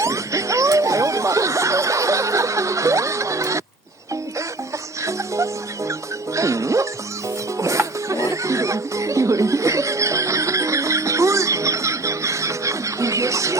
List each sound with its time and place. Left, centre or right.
0.0 s snicker: right
5.0 s music: right